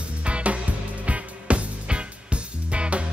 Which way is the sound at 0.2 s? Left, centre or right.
Right.